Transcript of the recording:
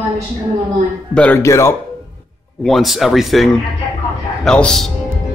Better get up once everything else.